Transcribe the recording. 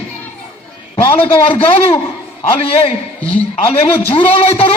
పాలక వర్గాలు వాళ్ళేమో జీరోలు అవుతారు.